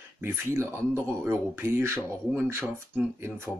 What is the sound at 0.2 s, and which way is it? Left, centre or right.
Speech, right.